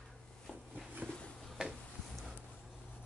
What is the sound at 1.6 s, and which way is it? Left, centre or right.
Tick-tock, centre.